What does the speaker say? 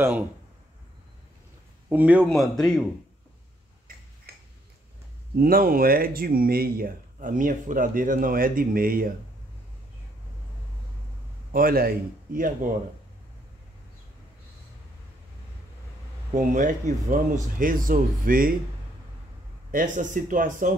Então, o meu mandril não é de meia. A minha furadeira não é de meia. Olha aí, e agora? Como é que vamos resolver essa situação?